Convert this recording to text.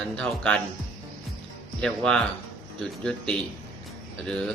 นั้นเท่ากัน เรียกว่าจุดยุติ หรือ